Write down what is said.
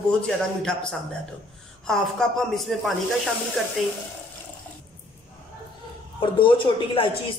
बहुत ज़्यादा मीठा पसंद है तो हाफ कप हम इसमें पानी का शामिल करते हैं और 2 छोटी इलायची इस।